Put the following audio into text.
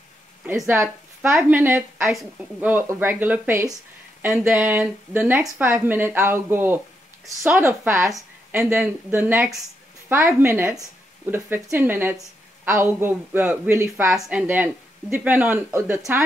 Is that 5 minutes I go regular pace, and then the next 5 minutes I'll go sort of fast, and then the next 5 minutes with the 15 minutes I will go really fast, and then depend on the time.